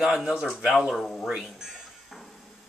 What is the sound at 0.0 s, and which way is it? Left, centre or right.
Speech, centre.